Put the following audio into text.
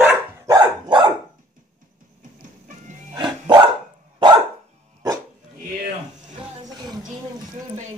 Yeah. It's like a demon food bank.